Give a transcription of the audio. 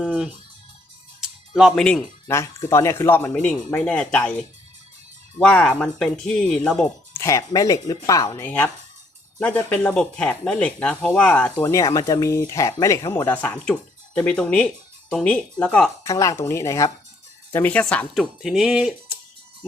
รอบไม่นิ่งนะ คือตอนเนี้ยคือรอบมันไม่นิ่ง ไม่แน่ใจ ว่ามันเป็นที่ระบบแถบแม่เหล็กหรือเปล่านะครับ น่าจะเป็นระบบแถบแม่เหล็กนะ เพราะว่าตัวเนี้ยมันจะมีแถบแม่เหล็กทั้งหมดอะ3จุด จะมีตรงนี้ ตรงนี้ แล้วก็ข้างล่างตรงนี้นะครับ จะมีแค่ 3 จุด ทีนี้